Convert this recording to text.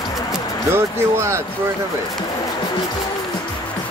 Dirty one, I throw it away.